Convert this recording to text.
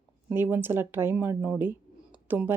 ನೀವೊಂದು ಸಲ ಟ್ರೈ ಮಾಡಿ ನೋಡಿ, ತುಂಬ.